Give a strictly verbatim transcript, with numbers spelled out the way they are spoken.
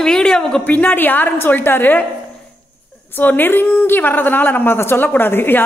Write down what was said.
வீடியோவுக்கு பின்னாடி யாருன்னு சொல்லிட்டாரு. ஸோ நெருங்கி வர்றதுனால நம்ம அதை சொல்லக்கூடாது.